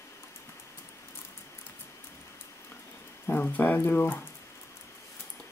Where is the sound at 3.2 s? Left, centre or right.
Left.